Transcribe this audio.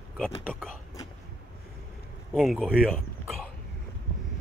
Kattokaa. Onko hiekkaa?